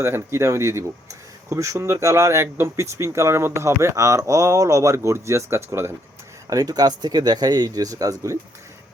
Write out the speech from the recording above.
দেখেন কি দামে দিয়ে দিব। খুবই সুন্দর কালার, একদম পিচ পিঙ্ক কালারের মধ্যে হবে, আর all over gorgeous কাজ করা। দেখেন, আমি একটু কাছ থেকে দেখাই এই ড্রেসের কাজগুলি।